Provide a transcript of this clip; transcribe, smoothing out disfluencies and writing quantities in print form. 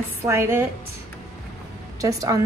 Slide it just on